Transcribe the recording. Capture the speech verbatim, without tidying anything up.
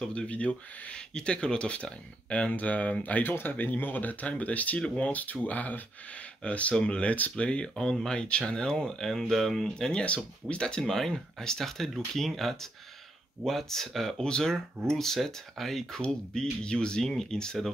Of the video, it takes a lot of time, and um, I don't have any more of that time, but I still want to have uh, some let's play on my channel, and um, and yeah, so with that in mind, I started looking at what uh, other rule set I could be using instead of.